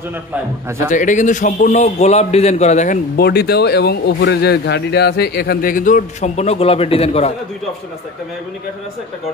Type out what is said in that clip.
আচ্ছা, এটা কিন্তু সম্পূর্ণ গোলাপ ডিজাইন করা, দেখেন বডিতেও এবং উপরে যে ঘাটিটা আছে এখান থেকে কিন্তু সম্পূর্ণ গোলাপের ডিজাইন করা। দুইটা অপশন আছে, একটা মেহগনি কাঠের আছে, একটা।